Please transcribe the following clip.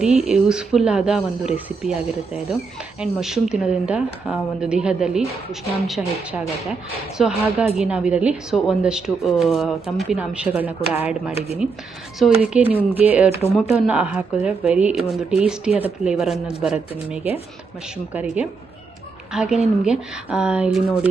Useful ಆದ ಒಂದು recipe ಆಗಿರುತ್ತೆ ಇದು. ಆ್ಯಂಡ್ ಮಶ್ರೂಮ್ ತಿನ್ನೋದ್ರಿಂದ ಒಂದು ದೇಹದಲ್ಲಿ ಉಷ್ಣಾಂಶ ಹೆಚ್ಚಾಗುತ್ತೆ. ಸೊ ಹಾಗಾಗಿ ನಾವಿದರಲ್ಲಿ ಒಂದಷ್ಟು ತಂಪಿನ ಅಂಶಗಳನ್ನ ಕೂಡ ಆ್ಯಡ್ ಮಾಡಿದ್ದೀನಿ. ಸೊ ಇದಕ್ಕೆ ನಿಮಗೆ ಟೊಮೊಟೊನ ಹಾಕಿದ್ರೆ ವೆರಿ ಒಂದು ಟೇಸ್ಟಿಯಾದ ಫ್ಲೇವರ್ ಅನ್ನೋದು ಬರುತ್ತೆ ನಿಮಗೆ ಮಶ್ರೂಮ್ ಕರಿಗೆ. ಹಾಗೆಯೇ ನಿಮಗೆ ಇಲ್ಲಿ ನೋಡಿ.